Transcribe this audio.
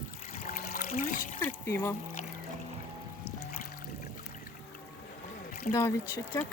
Ну, ще терпімо. Да, відчуття.